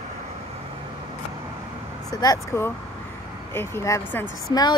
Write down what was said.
So that's cool. If you have a sense of smell,